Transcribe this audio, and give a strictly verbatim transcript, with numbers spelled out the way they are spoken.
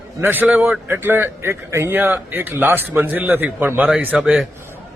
National award એટલે એક અહીંયા એક લાસ્ટ મંઝિલ નથી, પણ મારા હિસાબે.